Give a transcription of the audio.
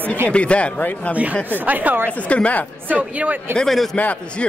You can't beat that, right? I mean, Yeah, I know, right? That's just good math. So, you know what? If anybody knows math, it's you.